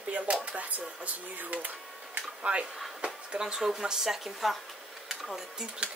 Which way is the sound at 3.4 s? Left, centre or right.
Centre.